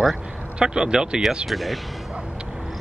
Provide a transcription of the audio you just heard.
Talked about Delta yesterday.